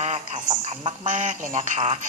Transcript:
ากค่ะสำคัญมากๆเลยนะคะ